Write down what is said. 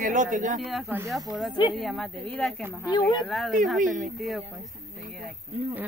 Elote ya. Con Dios por otro día más de vida que nos ha regalado y nos ha permitido pues seguir aquí.